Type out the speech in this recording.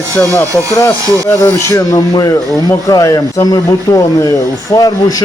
На покраску. Першим чином ми вмикаємо самі бутони в фарбу, що